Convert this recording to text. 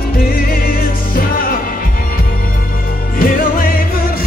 Is heel even.